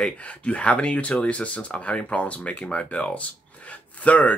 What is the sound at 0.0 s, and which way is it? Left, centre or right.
Speech, left.